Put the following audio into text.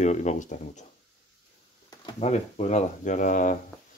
Y va a gustar mucho. Vale, pues nada, y ahora.